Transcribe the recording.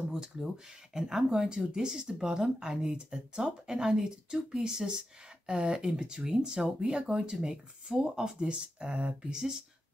Wood glue, and I'm going to, this is the bottom, I need a top and I need two pieces in between. So we are going to make four of these pieces.